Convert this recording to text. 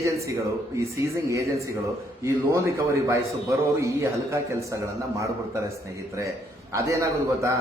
ಏಜೆನ್ಸಿಗಳು, ಈ ಸೀಸಿಂಗ್ ಏಜೆನ್ಸಿಗಳು, ಈ loan recovery boys ಬರೋರು ಈ ಹಲ್ಕ ಕೆಲಸಗಳನ್ನ ಮಾಡ್ಬಿಡ್ತಾರೆ ಸ್ನೇಹಿತರೆ. ಅದೇನಾಗೋದು ಗೊತ್ತಾ?